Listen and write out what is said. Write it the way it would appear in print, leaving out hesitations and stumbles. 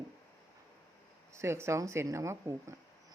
เสือกสองเส้นเอามาผูก